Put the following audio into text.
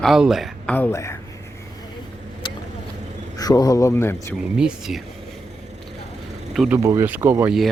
Але, що головне в цьому місці, тут обов'язково є.